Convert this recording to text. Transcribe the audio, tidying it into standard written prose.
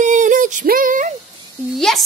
Management. Yes!